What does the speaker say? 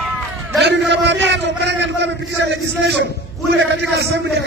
Na nikamwambia hata Oparanya alikuwa amepitisha legislation kule katika assembly.